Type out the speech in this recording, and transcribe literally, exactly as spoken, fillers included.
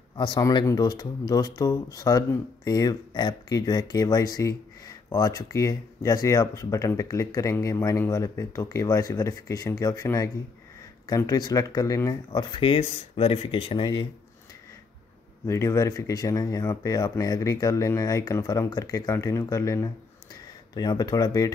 अस्सलाम वालेकुम दोस्तों दोस्तों सन वेव ऐप की जो है के वाई सी वो आ चुकी है। जैसे ही आप उस बटन पे क्लिक करेंगे माइनिंग वाले पे तो के Y C verification की ऑप्शन आएगी। कंट्री सेलेक्ट कर लेना है और फेस वेरिफिकेशन है, ये वीडियो वेरिफिकेशन है। यहाँ पे आपने एग्री कर लेना है, I confirm करके कंटिन्यू कर लेना है। तो यहाँ पे थोड़ा वेट।